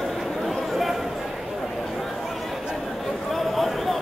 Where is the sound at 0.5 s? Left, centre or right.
Centre.